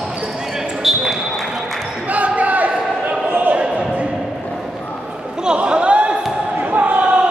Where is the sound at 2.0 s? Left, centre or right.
Right.